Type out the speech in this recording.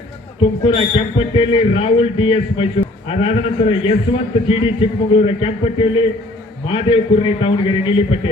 ತುಮಕೂರ ಕೆಂಪಟ್ಟಿಯಲ್ಲಿ, Rahul DS Mysuru. ಅದಾದ ನಂತರ Yashwant GD Chikkamagaluru ಕೆಂಪಟ್ಟಿಯಲ್ಲಿ, Mahadev ಕುರ್ನಿ Davanagere ನೀಲಿಪಟ್ಟಿ.